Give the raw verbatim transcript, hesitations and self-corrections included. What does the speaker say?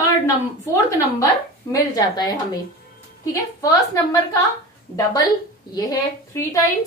Third number fourth number मिल जाता है हमें, ठीक है। फर्स्ट नंबर का डबल ये है थ्री टाइम्स।